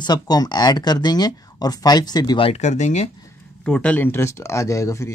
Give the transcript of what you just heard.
सबको हम ऐड कर देंगे और 5 से डिवाइड कर देंगे, टोटल इंटरेस्ट आ जाएगा। फिर।